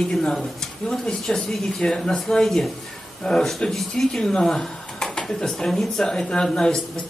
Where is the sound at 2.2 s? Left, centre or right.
Centre.